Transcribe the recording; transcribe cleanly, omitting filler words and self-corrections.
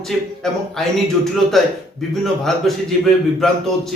এবং আইনি জটিলতায় বিভিন্ন ভারতবাসী যেভাবে বিভ্রান্ত হচ্ছে।